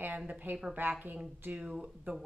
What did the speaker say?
and the paper backing do the